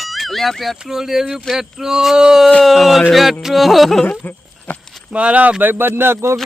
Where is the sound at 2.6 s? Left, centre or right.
Centre.